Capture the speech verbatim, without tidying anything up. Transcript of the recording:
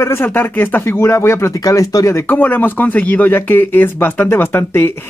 Resaltar que esta figura, voy a platicar la historia de cómo la hemos conseguido, ya que es bastante, bastante.